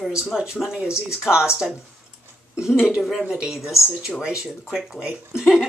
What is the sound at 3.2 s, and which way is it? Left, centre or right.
Speech, centre.